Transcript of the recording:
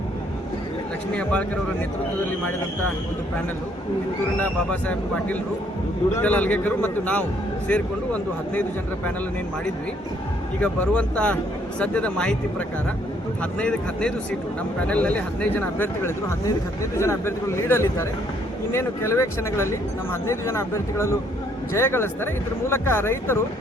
ಲಕ್ಷ್ಮೀ ಹೆಬ್ಬಾಳ್ಕರ್ ಅವರ ನೇತೃತ್ವದಲ್ಲಿ ಮಾಡಿದಂಥ ಒಂದು ಪ್ಯಾನಲ್ಲು, ಕಿತ್ತೂರಿನ ಬಾಬಾ ಸಾಹೇಬ್ ಪಾಟೀಲರು, ವಿಠಲ್ ಹಲಗೇಕರು ಮತ್ತು ನಾವು ಸೇರಿಕೊಂಡು ಒಂದು 15 ಜನರ ಪ್ಯಾನಲ್ ಏನು ಮಾಡಿದ್ವಿ. ಈಗ ಬರುವಂಥ ಸದ್ಯದ ಮಾಹಿತಿ ಪ್ರಕಾರ 15ಕ್ಕೆ 15 ಸೀಟು, ನಮ್ಮ ಪ್ಯಾನೆಲ್ನಲ್ಲಿ 15 ಜನ ಅಭ್ಯರ್ಥಿಗಳಿದ್ದರು. 15ಕ್ಕೆ 15 ಜನ ಅಭ್ಯರ್ಥಿಗಳು ಲೀಡಲ್ಲಿದ್ದಾರೆ. ಇನ್ನೇನು ಕೆಲವೇ ಕ್ಷಣಗಳಲ್ಲಿ ನಮ್ಮ 15 ಜನ ಅಭ್ಯರ್ಥಿಗಳಲ್ಲೂ ಜಯ ಗಳಿಸ್ತಾರೆ. ಇದ್ರ ಮೂಲಕ ರೈತರು.